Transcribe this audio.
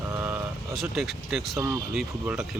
অবশ্য টেক্সাম ভালোই ফুটবলটা খেল।